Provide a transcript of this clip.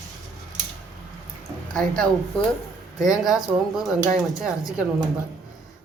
கரெக்டாக உப்பு, தேங்காய், சோம்பு, வெங்காயம் வச்சு அரைச்சிக்கணும் நம்ம.